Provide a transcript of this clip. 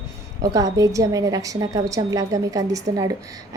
ఒక అభేద్యమైన రక్షణ కవచంలాగా మీకు అందిస్తున్నాడు.